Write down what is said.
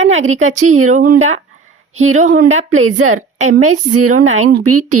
नागरिकाची Hero Honda Pleasure MH 09 BT.